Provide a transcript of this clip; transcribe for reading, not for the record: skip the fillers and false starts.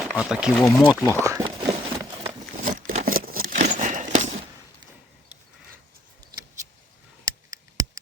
Отакий во мотлох.